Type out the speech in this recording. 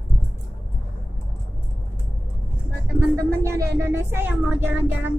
Buat teman-teman yang di Indonesia yang mau jalan-jalan.